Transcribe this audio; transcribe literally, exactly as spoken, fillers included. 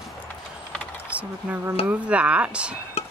So we're gonna remove that.